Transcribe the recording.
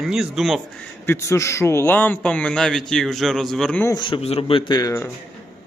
Ніс, думав, підсушу лампами, навіть їх вже розвернув, щоб зробити.